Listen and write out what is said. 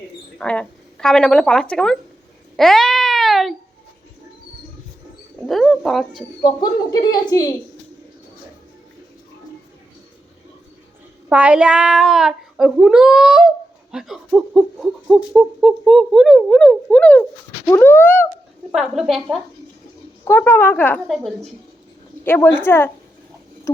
আয় আয়। খাবে না বলে পালাচ্ছে কেমন? এই পালাচ্ছে। কখন মুখে দিয়েছি? পাইলা ওই হুনু হুনু হুনু হুনু হুনু। পাগুলো ব্যাঁকা। কর পা বাঁকা? তাই বলছি। কে বলছে?